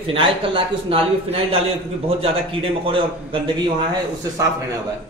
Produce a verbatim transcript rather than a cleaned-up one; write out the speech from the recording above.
Phenyl कल ला के उस नाली में फिनाइल डालिए, क्योंकि बहुत ज्यादा कीड़े मकोड़े और गंदगी वहाँ है, उससे साफ रहना हुआ है।